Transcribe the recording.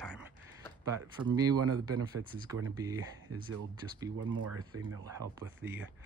But for me, one of the benefits is going to be is it'll just be one more thing that will help with the